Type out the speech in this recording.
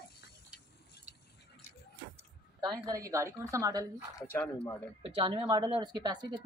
बताएं ज़रा ये गाड़ी कौन सा मॉडल है? 95 मॉडल। 95 मॉडल है और इसके पैसे कितने?